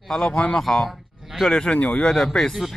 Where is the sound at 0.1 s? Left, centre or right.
Centre.